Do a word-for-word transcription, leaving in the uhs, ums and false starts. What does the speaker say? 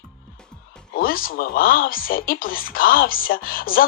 Лис вмивався і плескався, за.